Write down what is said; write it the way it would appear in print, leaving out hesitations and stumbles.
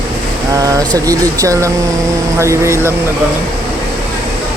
Sa gilid siya ng highway lang nag ano.